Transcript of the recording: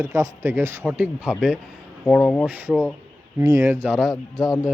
কাছ থেকে সঠিকভাবে পরামর্শ নিয়ে যারা।